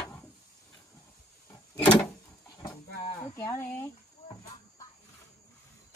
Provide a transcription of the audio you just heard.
Cứ kéo đi.